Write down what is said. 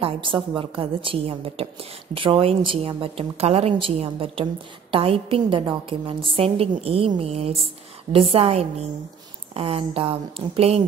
Types of work അത് ചെയ്യാൻ പറ്റും. ഡ്രോയിങ് ചെയ്യാൻ പറ്റും, കളറിങ് ചെയ്യാൻ പറ്റും, typing the document, sending emails, designing and playing.